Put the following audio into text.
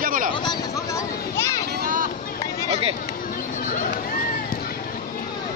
Bola. Oke.